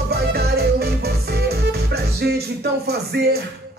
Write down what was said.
Vai dar eu e você pra gente então fazer.